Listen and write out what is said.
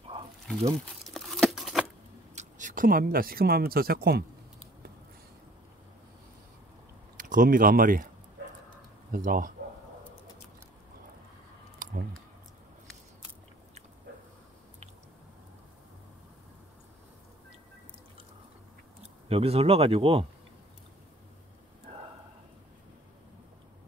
좀 시큼합니다. 시큼하면서 새콤. 거미가 한 마리 나와. 여기서 흘러가지고.